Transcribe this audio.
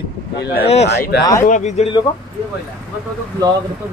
ଭାଇ। ବିଜେଡି ଲୋକ।